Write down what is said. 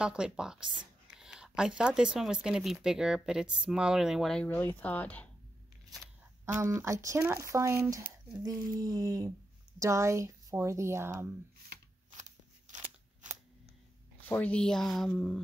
Chocolate box. I thought this one was going to be bigger, but it's smaller than what I really thought. I cannot find the die for the